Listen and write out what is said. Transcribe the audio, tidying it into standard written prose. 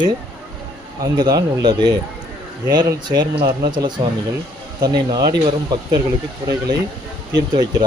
அங்குதான் உள்ளது. ஏரல் சேர்மன் அருணாச்சல சுவாமிகள் தன்னை நாடி வரும் பக்தர்களுக்கு குறைகளை தீர்த்து வைக்கிறார்.